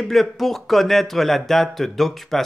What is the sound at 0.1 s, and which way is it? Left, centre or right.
Speech, centre.